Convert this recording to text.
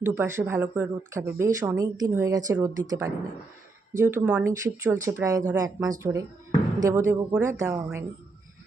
দুপাশে ভালো করে রোদ খাবে। বেশ অনেক দিন হয়ে গেছে রোদ দিতে পারি না, যেহেতু মর্নিং শিফট চলছে প্রায় ধরো এক মাস ধরে, দেবো দেবো করে আর দেওয়া হয়নি।